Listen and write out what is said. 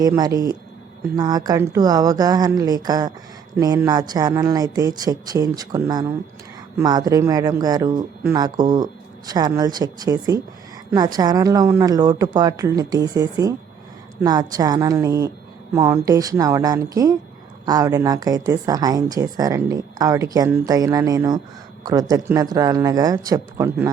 మరి నాకంటూ అవగాహన లేక నేను నా ఛానల్ని అయితే చెక్ చేయించుకున్నాను. మాధురి మేడం గారు నాకు ఛానల్ చెక్ చేసి నా ఛానల్లో ఉన్న లోటుపాట్లని తీసేసి నా ఛానల్ని మౌంటేషన్ అవ్వడానికి ఆవిడ నాకైతే సహాయం చేశారండి. ఆవిడకి ఎంతైనా నేను కృతజ్ఞతరాలుగా చెప్పుకుంటున్నాను.